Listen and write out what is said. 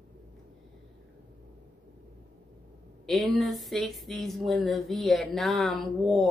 In the 60s, when the Vietnam War